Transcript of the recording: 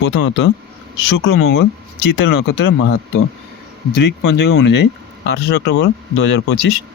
প্রথমত শুক্র মঙ্গল চিত্রা নক্ষত্রের মাহাত্ম্য। দৃক পঞ্জিকা অনুযায়ী 28 অক্টোবর 2025।